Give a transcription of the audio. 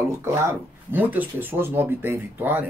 Claro. Muitas pessoas não obtêm vitória.